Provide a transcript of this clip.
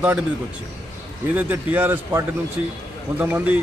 తాటి మీదకి వచ్చి ఏదైతే టీఆర్ఎస్ పార్టీ నుంచి కొంతమంది.